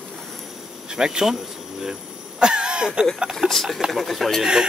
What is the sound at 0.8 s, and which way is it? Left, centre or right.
Speech, centre.